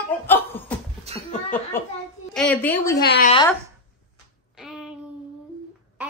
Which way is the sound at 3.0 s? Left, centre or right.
Left.